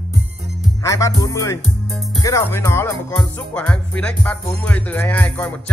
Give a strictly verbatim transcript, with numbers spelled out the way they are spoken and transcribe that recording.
Hai bát bốn mươi. Kết hợp với nó là một con sub của hãng Phoenix bát bốn mươi từ hai mươi hai coi một trăm.